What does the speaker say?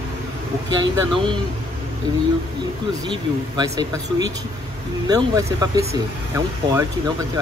O que ainda não, ele inclusive vai sair para Switch e não vai ser para PC. É um port, não vai ter.